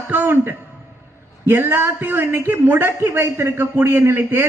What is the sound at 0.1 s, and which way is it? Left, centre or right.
A man's voice, right.